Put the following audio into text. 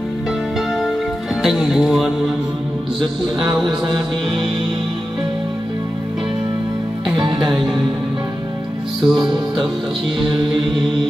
Anh buồn dứt áo ra đi, em đành xuống tóc chia ly.